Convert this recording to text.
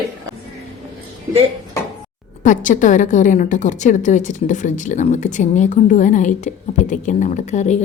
പച്ചത്തോര കറിയാണ് കേട്ടോ. കുറച്ചെടുത്ത് വെച്ചിട്ടുണ്ട് ഫ്രിഡ്ജിൽ നമുക്ക് ചെന്നൈ കൊണ്ടുപോകാനായിട്ട്. അപ്പോൾ ഇതൊക്കെയാണ് നമ്മുടെ കറികൾ.